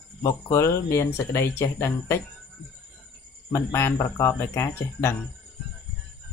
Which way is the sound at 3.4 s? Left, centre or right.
Left.